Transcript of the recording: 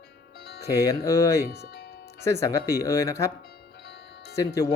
แขนเอยเส้นสังกติเอยนะครับ เส้นจีว